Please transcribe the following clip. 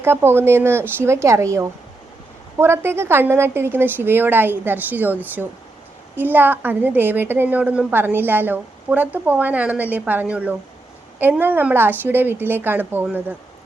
പോകുന്നതെന്ന് ശിവയ്ക്കറിയോ? പുറത്തേക്ക് കണ്ണു നട്ടിരിക്കുന്ന ശിവയോടായി ദർശി ചോദിച്ചു. ഇല്ല, അതിന് ദേവേട്ടൻ എന്നോടൊന്നും പറഞ്ഞില്ലാലോ. പുറത്തു പോവാനാണെന്നല്ലേ പറഞ്ഞുള്ളൂ. എന്നാൽ നമ്മൾ ആശിയുടെ വീട്ടിലേക്കാണ് പോകുന്നത്.